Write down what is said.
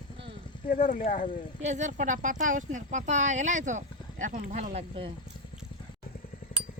পেঁয়াজেরও নেওয়া হবে। পেঁয়াজের কটা পাতা, উষ্ণের পাতা এলাই তো এখন ভালো লাগবে।